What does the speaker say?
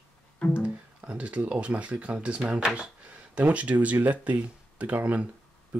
And it'll automatically kind of dismount it. Then what you do is you let the Garmin boot.